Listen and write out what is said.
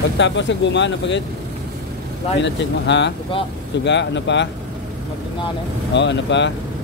Pagtapos sa guma, ano pa gid? Light. Gina-check mo, ha? Suga. Suga, ano pa? Magdinane. Oh, ano pa?